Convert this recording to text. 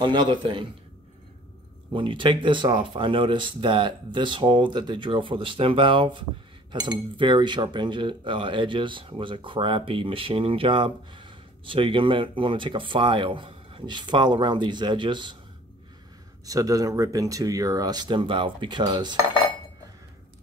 Another thing, when you take this off, I noticed that this hole that they drill for the stem valve has some very sharp edges. It was a crappy machining job. So you're gonna want to take a file and just file around these edges so it doesn't rip into your stem valve, because